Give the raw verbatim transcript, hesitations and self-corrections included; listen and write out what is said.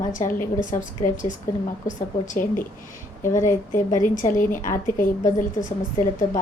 మా ఛానల్ని కూడా సబ్స్క్రైబ్ చేసుకుని మాకు సపోర్ట్ చేయండి. ఎవరైతే భరించలేని ఆర్థిక ఇబ్బందులతో, సమస్యలతో.